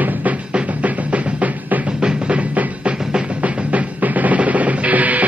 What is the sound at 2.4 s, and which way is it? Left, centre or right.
Music, right.